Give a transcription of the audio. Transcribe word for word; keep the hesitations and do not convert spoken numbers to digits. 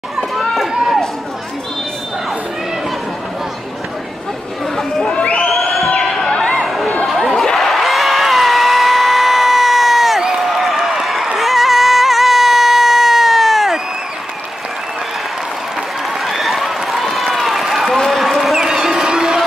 Goal for Manchester United.